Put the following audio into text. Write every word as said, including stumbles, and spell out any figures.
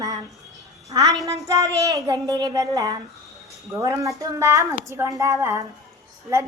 ಆನೆ ಮಂಚಾವೇ ಗಂಡಿರಿ ಬೆಲ್ಲ, ಗೌರಮ್ಮ ತುಂಬ ಮುಚ್ಚಿಕೊಂಡಾವ.